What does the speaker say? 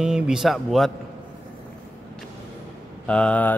Bisa buat